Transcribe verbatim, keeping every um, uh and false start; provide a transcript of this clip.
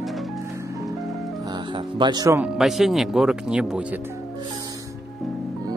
Ага. В большом бассейне горок не будет.